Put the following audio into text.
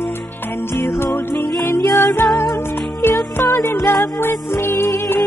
And you hold me in your arms, you'll fall in love with me.